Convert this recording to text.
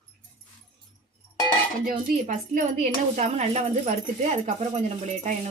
கொஞ்சம் வந்து ஃபஸ்ட்டில் வந்து எண்ணெய் ஊற்றாமல் நல்லா வந்து வறுத்துட்டு அதுக்கப்புறம் கொஞ்சம் நம்ம லேட்டாக எண்ணெய்.